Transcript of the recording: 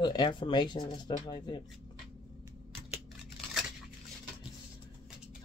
Affirmations and stuff like that.